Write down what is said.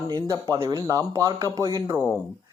இந்த பதிவில் நாம் பார்க்க போகின்றோம்.